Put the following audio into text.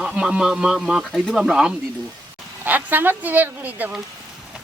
মা মা মা মা খাই দেবো, আমরা আম দিয়ে দেবো। এক চামচ জিরের গুঁড়ি দেবো।